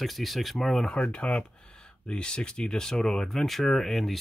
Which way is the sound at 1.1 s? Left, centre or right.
Left.